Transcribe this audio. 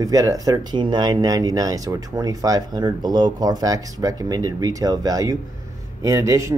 We've got it at $13,999, so we're $2,500 below Carfax recommended retail value. In addition,